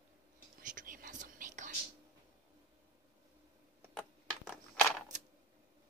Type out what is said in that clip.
Musst du immer so meckern.